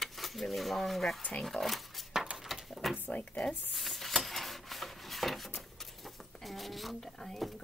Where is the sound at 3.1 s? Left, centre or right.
Left.